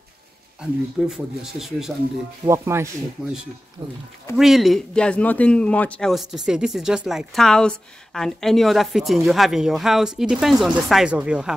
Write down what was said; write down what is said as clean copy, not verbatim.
And you pay for the accessories and the workmanship. Workmanship. Really, there's nothing much else to say. This is just like tiles and any other fitting you have in your house. It depends on the size of your house.